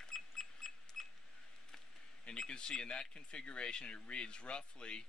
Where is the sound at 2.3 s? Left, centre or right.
Left.